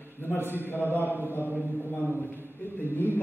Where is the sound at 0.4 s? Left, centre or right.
Right.